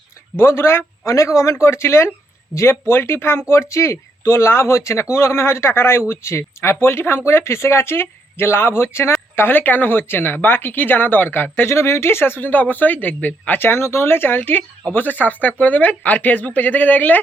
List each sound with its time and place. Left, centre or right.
0.3 s speech: left
1.5 s speech: left
3.5 s speech: left
9.3 s speech: left
11.7 s speech: left
13.8 s speech: left